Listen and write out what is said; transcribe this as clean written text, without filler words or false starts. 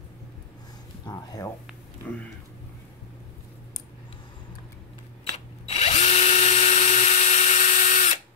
Ah, hell.